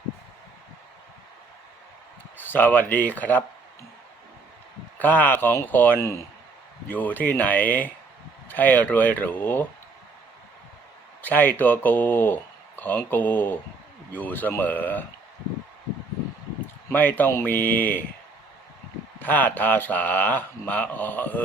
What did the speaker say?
สวัสดีครับ ค่าของคนอยู่ที่ไหน ใช่รวยหรู ใช่ตัวกูของกูอยู่เสมอ ไม่ต้องมีทาสทาสามาออเอ